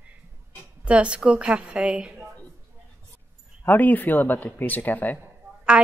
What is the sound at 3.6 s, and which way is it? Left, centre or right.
Speech, left.